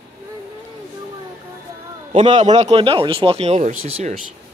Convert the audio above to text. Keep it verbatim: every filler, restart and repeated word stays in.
No, no, I don't want to go down. Well, no, we're not going down. We're just walking over to see Sears.